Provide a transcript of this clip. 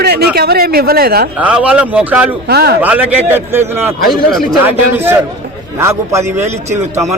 నీకెవరేమి ఇవ్వలేదా? వాళ్ళ ముఖాలు వాళ్ళకే కట్టలేదు. నాకు 5 లక్షలు ఇచ్చారు. నాకేమి ఇస్తారు? నాకు 10,000 ఇచ్చిండు. తమ.